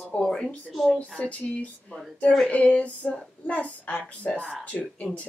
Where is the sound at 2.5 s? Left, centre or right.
Left.